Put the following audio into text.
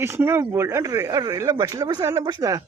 Snowball, are, are, labas, labas na, labas na.